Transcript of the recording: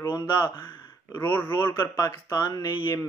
Role कर पाकिस्तान ने ये।